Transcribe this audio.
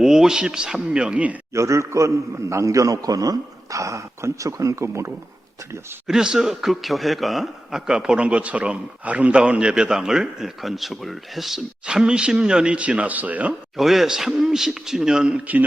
53명이 열흘 건 남겨놓고는 다 건축헌금으로 드렸어요. 그래서 그 교회가 아까 보는 것처럼 아름다운 예배당을 건축을 했습니다. 30년이 지났어요. 교회 30주년 기념.